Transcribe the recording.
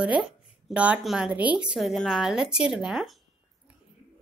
ஒரு டாட் மாதிரி. ஸோ இதை நான் அழைச்சிருவேன்.